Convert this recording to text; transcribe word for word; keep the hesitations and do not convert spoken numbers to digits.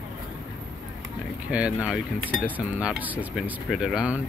Okay, now you can see there's some nuts has been spread around.